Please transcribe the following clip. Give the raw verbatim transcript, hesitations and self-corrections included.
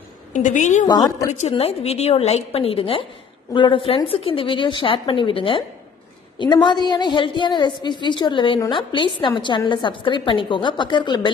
இந்த வீடியோ உங்களுக்கு பிடிச்சிருந்தா இந்த வீடியோ லைக் பண்ணிடுங்க. உங்களோட ஃப்ரெண்ட்ஸுக்கு இந்த வீடியோ ஷேர் பண்ணி விடுங்க. இந்த மாதிரியான ஹெல்த்தியான ரெசிபிஸ் ஃபியூச்சரில் வேணும்னா ப்ளீஸ் நம்ம சேனலை சப்ஸ்கிரைப் பண்ணிக்கோங்க. பக்கம் இருக்கிற பெல்